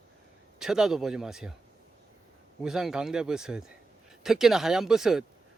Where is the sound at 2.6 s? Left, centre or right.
Centre.